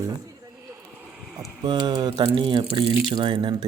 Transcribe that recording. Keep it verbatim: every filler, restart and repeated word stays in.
அப்போ தண்ணி எப்படி இனிச்சுதா என்னென்னு.